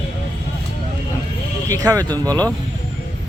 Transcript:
কি খাবে তুমি বলো?